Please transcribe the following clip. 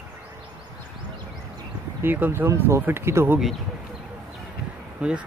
ये कम से कम 100 फीट की तो होगी। मुझे।